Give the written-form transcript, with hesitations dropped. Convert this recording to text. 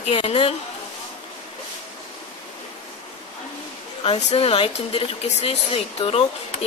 여기에는 안 쓰는 아이템들이 좋게 쓰일 수 있도록.